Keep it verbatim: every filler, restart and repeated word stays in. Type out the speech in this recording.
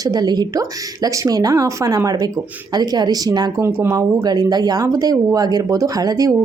ಇಟ್ಟು ಲಕ್ಷ್ಮಿಯನ್ನು ಆಹ್ವಾನ ಮಾಡಬೇಕು. ಅದಕ್ಕೆ ಅರಿಶಿನ, ಕುಂಕುಮ, ಹೂಗಳಿಂದ ಯಾವುದೇ ಹೂವಾಗಿರ್ಬೋದು, ಹಳದಿ ಹೂ.